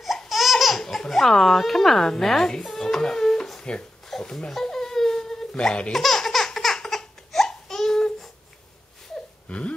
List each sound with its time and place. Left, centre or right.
0.3 s babbling: centre
4.1 s baby cry: centre
5.9 s laughter: centre
9.5 s wail: left